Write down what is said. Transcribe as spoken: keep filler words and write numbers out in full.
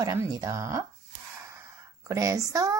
합니다. 그래서.